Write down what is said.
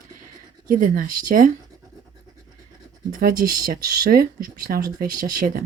11, 23, już myślałam, że 27.